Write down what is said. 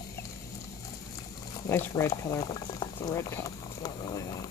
Nice red color, but since it's a red cup, it's not really that.